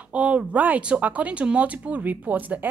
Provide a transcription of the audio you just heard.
All right, so according to multiple reports, the